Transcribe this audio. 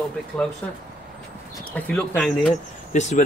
Little bit closer. If you look down here, this is where